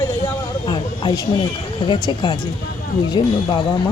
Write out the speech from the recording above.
আর আয়ুষ্মানের কাকা গেছে কাজে, ওই জন্য বাবা মা।